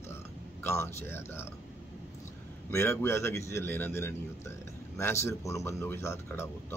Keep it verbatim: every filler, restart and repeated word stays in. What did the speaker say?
था, कहाँ से आया था। मेरा कोई ऐसा किसी से लेना देना नहीं होता है। मैं सिर्फ उन बंदों के साथ खड़ा होता।